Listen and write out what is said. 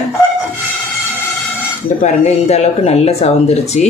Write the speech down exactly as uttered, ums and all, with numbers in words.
இந்த பாருங்கள், இந்த அளவுக்கு நல்லா சவந்துருச்சு.